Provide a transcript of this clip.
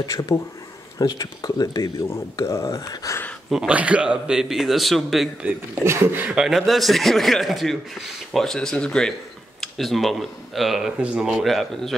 Triple. Let's triple coat that baby. Oh my god. Oh my god, baby. That's so big, baby. All right, now that's the thing we got to do. Watch this. This is great. This is the moment. This is the moment it happens.